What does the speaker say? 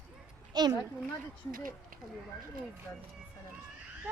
Belki onlar da çimde kalıyorlardır, o yüzden de mesela.